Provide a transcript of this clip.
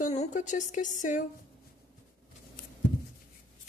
Nunca te esqueceu.